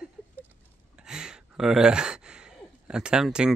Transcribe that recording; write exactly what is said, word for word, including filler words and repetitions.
We're uh, attempting.